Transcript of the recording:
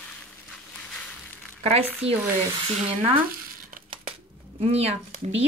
Красивые семена, не